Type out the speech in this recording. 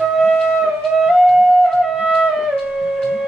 (no speech)